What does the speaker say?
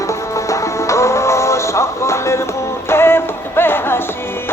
ও সকলের মুখে ফুটবে হাসি।